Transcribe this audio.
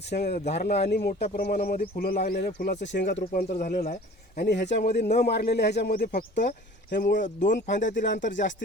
धारणा आणि मोठ्या प्रमाणामध्ये फुलं लागलेल्या, फुलाचं शेंगात रूपांतर झालेलं आहे. आणि ह्याच्यामध्ये न मारलेल्या ह्याच्यामध्ये फक्त हे मुळे दोन फांद्यातील अंतर जास्ती.